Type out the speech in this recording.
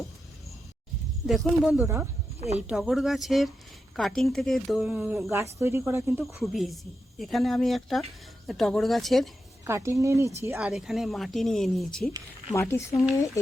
দেখুন বন্ধুরা, এই টগর গাছের কাটিং থেকে গাছ তৈরি করা কিন্তু খুবই ইজি। এখানে আমি একটা টগর গাছের কাটিং নিয়ে নিয়েছি, আর এখানে মাটি নিয়ে নিয়েছি। মাটির সঙ্গে।